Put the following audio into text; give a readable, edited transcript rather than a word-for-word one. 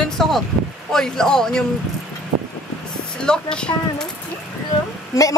សោះអូយល្អខ្ញុំលុក Mẹ.